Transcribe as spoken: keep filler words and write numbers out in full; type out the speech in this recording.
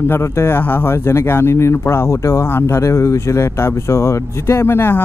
আন্ধাৰতে অহা হয়, যেনেকৈ আনিনিৰ পৰা আহোঁতেও আন্ধাৰে হৈ গৈছিলে। তাৰপিছত যেতিয়াই মানে অহা।